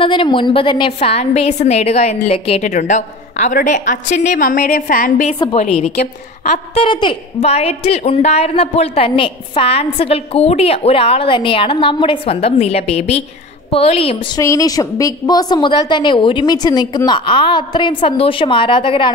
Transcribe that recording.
അതിനു മുൻപ് തന്നെ ഫാൻ ബേസ് നേടുക എന്ന് കേട്ടിട്ടുണ്ടോ? അവരുടെ അച്ഛന്റെയും അമ്മയുടെയും ഫാൻ ബേസ് പോലെ ഇരിക്കും. അത്തരത്തിൽ വയറ്റിൽ ഉണ്ടായിരുന്നപ്പോൾ തന്നെ ഫാൻസുകൾ കൂടിയ ഒരാൾ തന്നെയാണ് നമ്മുടെ സ്വന്തം നില ബേബി. പേളിയും ശ്രീനിഷും ബിഗ് ബോസ് മുതൽ തന്നെ ഒരുമിച്ച് നിൽക്കുന്ന ആ അത്രയും സന്തോഷം ആരാധകരാണ്.